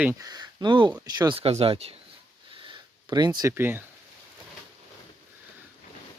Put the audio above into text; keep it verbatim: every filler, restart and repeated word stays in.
Ну, що сказати. В принципі,